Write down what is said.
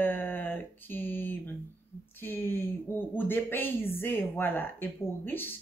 ki ou depeyize, vwala, epi w rich.